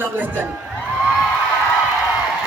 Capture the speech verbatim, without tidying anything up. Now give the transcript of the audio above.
Lestari.